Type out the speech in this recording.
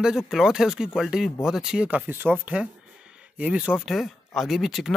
अंदर जो क्लॉथ है उसकी क्वालिटी भी बहुत अच्छी है, काफ़ी सॉफ्ट है, ये भी सॉफ्ट है, आगे भी चिकना।